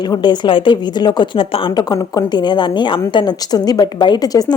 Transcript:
Childhood డేస్లో అయితే వీధిలోకి వచ్చిన తాండ్ర కొనుక్కొని తినేదాన్ని, అంత నచ్చుతుంది. బట్ బయట చేసిన.